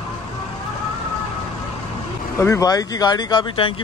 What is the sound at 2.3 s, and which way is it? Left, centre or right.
Speech, centre.